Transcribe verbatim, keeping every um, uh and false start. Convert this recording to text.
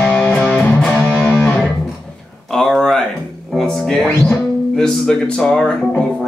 Alright, once again, this is the guitar overall.